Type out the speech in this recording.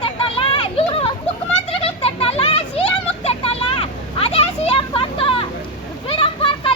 ತೆಟ್ಟಲ್ಲ, ಇವರು ಮುಖ್ಯಮಂತ್ರಿಗಳು ತೆಟ್ಟಲ್ಲ, ಸಿಎಂ ತೆಟ್ಟಲ್ಲ. ಅದೇ ಸಿಎಂ ಬಂದು ಫ್ರೀಡಂ ಪಾರ್ಕ್.